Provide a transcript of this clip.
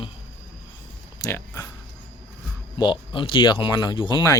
เนี่ย เบาะเกียร์ของมันอยู่ข้างใน